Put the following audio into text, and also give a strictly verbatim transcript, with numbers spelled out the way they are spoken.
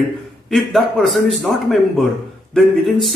If that person is not member, then within